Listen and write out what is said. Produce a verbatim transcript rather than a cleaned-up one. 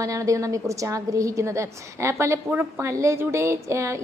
ദൈവം നമ്മെക്കുറിച്ച് ആഗ്രഹിക്കുന്നത്. പലപ്പോഴും പലരുടെ.